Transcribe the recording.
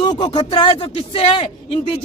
को खतरा है तो किससे है? इन।